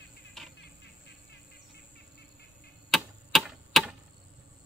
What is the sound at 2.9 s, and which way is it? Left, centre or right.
Clock, centre.